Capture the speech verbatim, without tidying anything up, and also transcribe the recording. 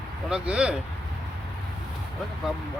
உனக்கு உனக்கு.